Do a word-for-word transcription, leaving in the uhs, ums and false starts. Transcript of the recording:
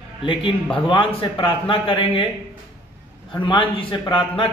लेकिन भगवान से प्रार्थना करेंगे, हनुमान जी से प्रार्थना।